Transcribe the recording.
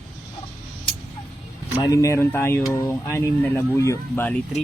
Bali meron tayong 6 na labuyo. Bali 3.